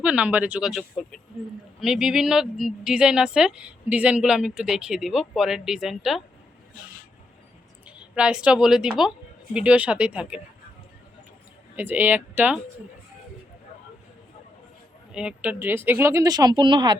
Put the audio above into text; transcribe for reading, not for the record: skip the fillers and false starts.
নাম্বারে যোগাযোগ করবেন। আমি বিভিন্ন ডিজাইন আছে, ডিজাইনগুলো আমি একটু দেখিয়ে দিব। পরের ডিজাইনটা, প্রাইসটা বলে দিব, ভিডিওর সাথেই থাকেন। এই যে এই একটা ড্রেস, এগুলো কিন্তু সম্পূর্ণ হাত।